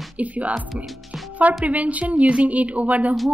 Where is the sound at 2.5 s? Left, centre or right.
Right.